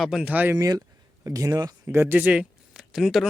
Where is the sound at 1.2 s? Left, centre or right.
Right.